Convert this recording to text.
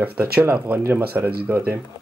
گرفته، 40 افغانی رو ما سر ازی دادیم.